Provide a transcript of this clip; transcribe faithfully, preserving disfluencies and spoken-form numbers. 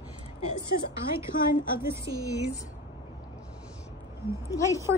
And it says Icon of the Seas. My first.